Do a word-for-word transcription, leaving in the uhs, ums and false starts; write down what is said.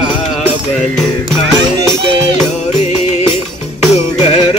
बल खाए गयो रे।